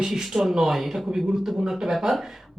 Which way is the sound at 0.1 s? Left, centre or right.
Centre.